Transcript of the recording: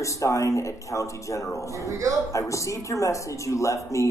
Stein at County General. Here we go. I received your message you left me.